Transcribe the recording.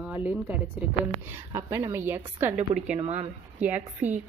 4ன்னு கிடச்சிருக்கு. அப்போ நம்ம எக்ஸ் கண்டுபிடிக்கணுமா? எக்ஸ்.